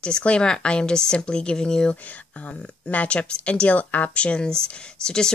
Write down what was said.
Disclaimer, I am just simply giving you matchups and deal options. So just